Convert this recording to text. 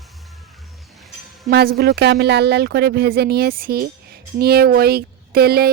মাছগুলোকে আমি লাল লাল করে ভেজে নিয়েছি। নিয়ে ওই তেলে।